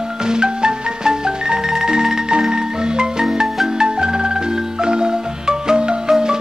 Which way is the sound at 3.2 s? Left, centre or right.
Centre.